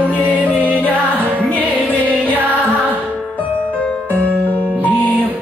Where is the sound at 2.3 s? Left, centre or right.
Right.